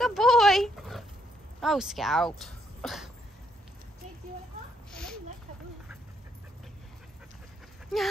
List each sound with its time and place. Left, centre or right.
0.0 s oink: centre
1.6 s speech: centre
4.9 s a sound: centre
7.9 s speech: centre